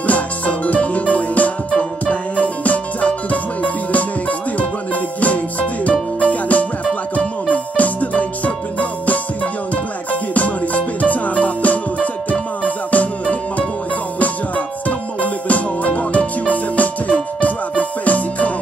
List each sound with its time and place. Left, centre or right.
0.0 s music: left
10.3 s music: left
14.9 s music: left